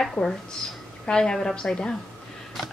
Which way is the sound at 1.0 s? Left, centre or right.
Centre.